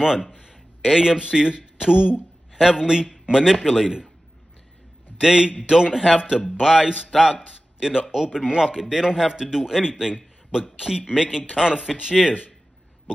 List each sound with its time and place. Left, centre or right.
0.0 s a man's voice: centre
5.2 s a man's voice: right
7.4 s a sound: right
8.1 s a man's voice: right